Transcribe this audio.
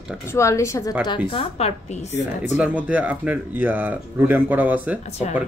টাকা। 44,000 টাকা per piece. এগুলোর মধ্যে আপনার রোডিয়াম করাও আছে, কপার।